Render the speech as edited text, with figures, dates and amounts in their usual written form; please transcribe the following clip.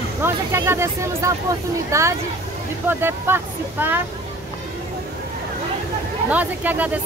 Nós aqui agradecemos a oportunidade de poder participar. Nós aqui agradecemos.